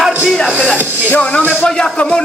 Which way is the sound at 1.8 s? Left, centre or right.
Left.